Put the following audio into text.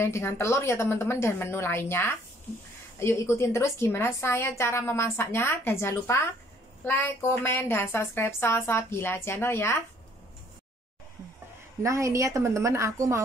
Dengan telur ya teman-teman, dan menu lainnya. Ayo ikutin terus gimana saya cara memasaknya, dan jangan lupa like, komen, dan subscribe Salsabila Channel ya. Nah ini ya teman-teman, aku mau